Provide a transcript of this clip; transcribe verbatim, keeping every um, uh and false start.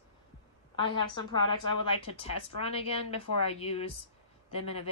I have some products I would like to test run again before I use them in a video.